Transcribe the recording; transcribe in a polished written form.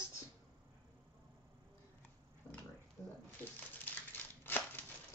Is that just...